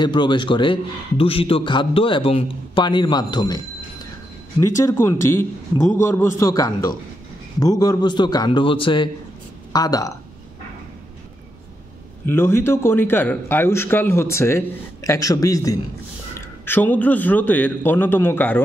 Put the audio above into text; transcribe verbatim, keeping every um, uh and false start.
প্রবেশ করে দূষিত খাদ্য এবং পানির মাধ্যমে। নিচের কোনটি ভূগর্ভস্থ কাণ্ড? ভূগর্ভস্থ কাণ্ড হচ্ছে আদা। লোহিত কণিকার আয়ুষ্কাল হচ্ছে একশো বিশ দিন। সমুদ্র স্রোতের অন্যতম কারণ।